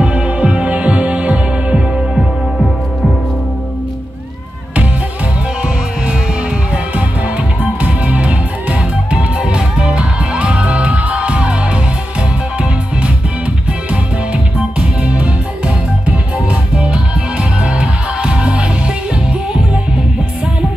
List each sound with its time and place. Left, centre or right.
0.0 s music: centre
6.7 s music: right